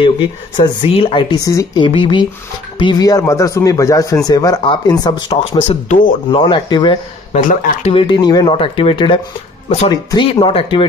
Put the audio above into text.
होगी। Sir Zeel, ITC, ABB, PVR, Mother Sumi, Bajaj Finserv, आप इन सब स्टॉक्स में से 2 नॉन एक्टिव है, मतलब एक्टिवेट ही नहीं हुए, not activated है, sorry 3 not activated.